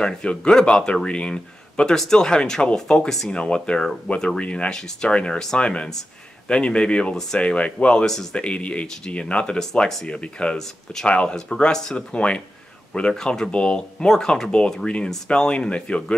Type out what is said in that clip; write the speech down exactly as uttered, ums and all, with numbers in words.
Starting to feel good about their reading, but they're still having trouble focusing on what they're, what they're reading and actually starting their assignments, then you may be able to say, like, well, this is the A D H D and not the dyslexia, because the child has progressed to the point where they're comfortable, more comfortable with reading and spelling, and they feel good.